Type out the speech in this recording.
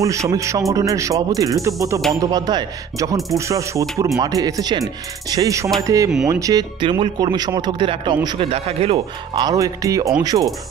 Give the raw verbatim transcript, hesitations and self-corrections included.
শ্রমিক সংগঠনের সভাপতি ঋতব্রত বন্দ্যোপাধ্যায় যখন পুরশুড়া সোদপুর মাঠে এসেছেন, সেই সময়তে মঞ্চে তৃণমূল কর্মী সমর্থকদের একটা অংশকে দেখা গেল, আরও একটি অংশ।